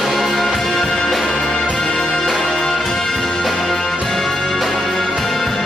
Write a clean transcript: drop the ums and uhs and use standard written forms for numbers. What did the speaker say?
(no speech)